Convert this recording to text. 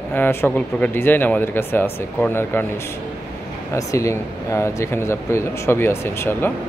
সকল প্রকার ডিজাইন আমাদের কাছে আছে। কর্নার, কার্নিশ, সিলিং, যেখানে যা প্রয়োজন সবই আছে ইনশাল্লাহ।